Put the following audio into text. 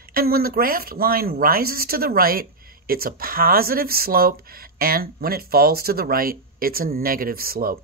And when the graphed line rises to the right, it's a positive slope, and when it falls to the right, it's a negative slope.